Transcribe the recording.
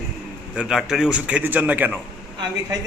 তো ডাক্তারি ওষুধ খাইতে চান না কেন? আমি খাইতে।